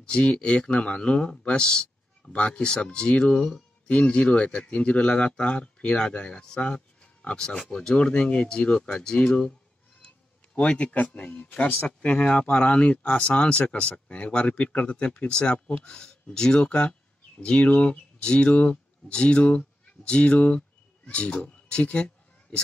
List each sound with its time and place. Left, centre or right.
0.0 s speech: centre